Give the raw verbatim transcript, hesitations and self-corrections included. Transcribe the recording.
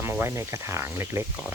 มาไว้ในกระถางเล็กๆก่อน